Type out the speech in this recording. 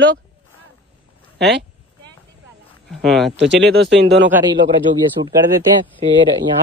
लोग हैं। हाँ तो चलिए दोस्तों इन दोनों का रील वगैरह जो भी है शूट कर देते हैं। फिर यहाँ।